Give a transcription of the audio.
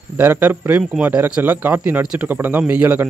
Director Premkumar டைரக்ஷனில் கார்த்தி நடிச்சிட்டு இருக்க படம் தான் மெய்யழகன்.